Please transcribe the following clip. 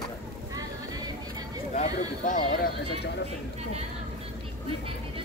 Estaba preocupado, ahora esa chavala se.